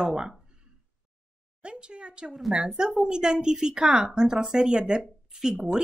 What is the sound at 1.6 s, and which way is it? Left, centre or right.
A woman's voice, right.